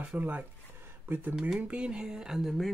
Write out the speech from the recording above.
I feel like with the moon being here and the moon